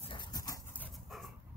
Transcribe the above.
(no speech)